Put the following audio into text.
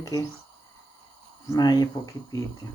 Має покипіти.